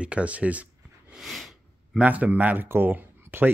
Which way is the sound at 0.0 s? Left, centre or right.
Centre.